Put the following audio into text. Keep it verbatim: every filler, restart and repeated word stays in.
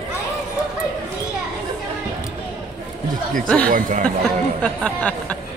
He just kicks it one time right away.